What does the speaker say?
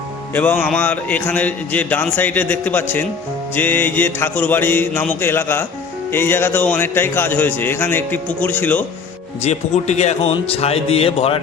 এবং আমার এখানে যে ডান সাইডে দেখতে পাচ্ছেন যে এই যে ঠাকুরবাড়ি নামক এলাকা, এই জায়গাতেও অনেকটাই কাজ হয়েছে। এখানে একটি পুকুর ছিল, যে পুকুরটিকে এখন ছাই দিয়ে ভরাট।